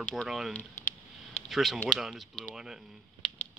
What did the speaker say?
Board on and threw some wood on, just blew on it, and